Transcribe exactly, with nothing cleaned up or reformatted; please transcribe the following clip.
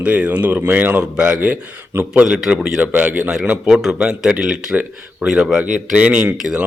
வந்து இது வந்து ஒரு மெயினான ஒரு பேகு, முப்பது லிட்டரு பிடிக்கிற பேகு. நான் ஏற்கனவே போட்டிருப்பேன். தேர்ட்டி லிட்ரு பிடிக்கிற பேகு ட்ரைனிங்க்கு இதெல்லாம்.